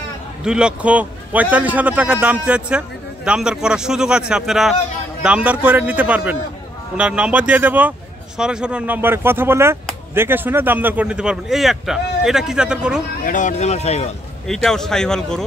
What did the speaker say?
2,45,000 টাকা দাম চাইছে, দাম দর করার সুযোগ আছে, আপনারা দাম দর করে নিতে পারবেন। ওনার নম্বর দিয়ে দেবো, সরাসরি ওনার নম্বরে কথা বলে দেখে শুনে দাম দর করে নিতে পারবেন। এই একটা, এটা কি জাতের গরু? এটা অরিজিনাল শাহিওয়াল। এইটাও শাহিওয়াল গরু।